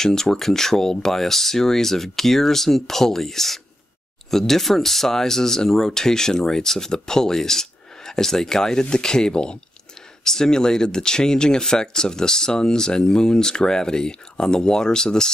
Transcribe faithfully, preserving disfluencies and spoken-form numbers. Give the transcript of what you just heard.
Were controlled by a series of gears and pulleys. The different sizes and rotation rates of the pulleys, as they guided the cable, simulated the changing effects of the sun's and moon's gravity on the waters of the